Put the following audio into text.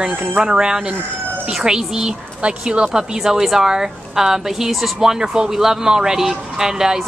And can run around and be crazy like cute little puppies always are. But he's just wonderful. We love him already, and he's